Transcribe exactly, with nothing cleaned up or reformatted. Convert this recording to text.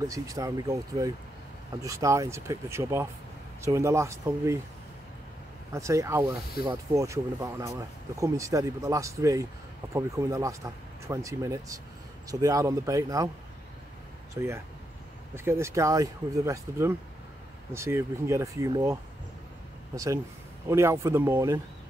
Each time we go through, I'm just starting to pick the chub off. So in the last probably, I'd say hour, we've had four chub in about an hour. They're coming steady, but the last three have probably come in the last twenty minutes. So they are on the bait now. So yeah, let's get this guy with the rest of them and see if we can get a few more. I said only out for the morning.